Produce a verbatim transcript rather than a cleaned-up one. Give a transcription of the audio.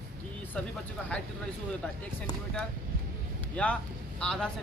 कि सभी बच्चों का हाइट का थोड़ा इशू हो जाता है, एक सेंटीमीटर या आधा।